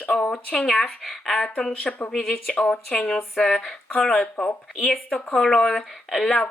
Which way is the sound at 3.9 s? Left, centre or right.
Left.